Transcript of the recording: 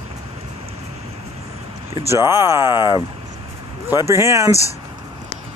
Good job. Clap your hands.